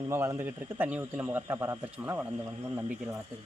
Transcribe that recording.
கொஞ்சமாக வளர்ந்துக்கிட்டு இருக்குது. தண்ணி ஊற்றி நம்ம கரெக்டாக பராமரிச்சோம்னா வளர்ந்து வளர்ந்து நம்பிக்கையில் வளர்த்துக்கிட்டு.